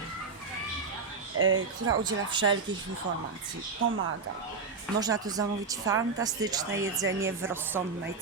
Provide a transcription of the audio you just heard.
Która udziela wszelkich informacji, pomaga. Można tu zamówić fantastyczne jedzenie w rozsądnej